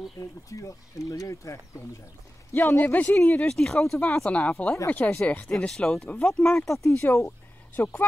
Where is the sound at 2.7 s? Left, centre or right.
Left.